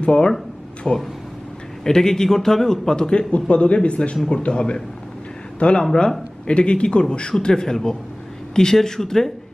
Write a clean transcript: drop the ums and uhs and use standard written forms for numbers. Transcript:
পাওয়ার 4। এটাকে কি করতে হবে? উৎপাদকে বিশ্লেষণ করতে হবে। তাহলে আমরা এটাকে কি করব? সূত্রে ফেলবো। কিসের সূত্রে?